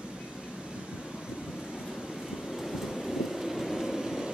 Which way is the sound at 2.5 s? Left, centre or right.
Centre.